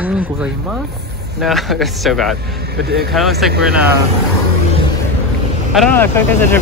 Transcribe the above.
No, it's so bad. But it kind of looks like we're in a, I don't know, I feel like there's a